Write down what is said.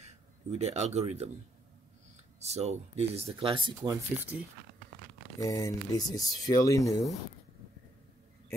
with the algorithm. So this is the classic 150, and this is fairly new.